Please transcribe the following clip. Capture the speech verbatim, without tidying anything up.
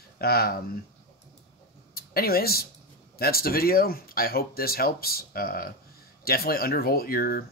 Um, anyways, that's the video. I hope this helps. Uh, definitely undervolt your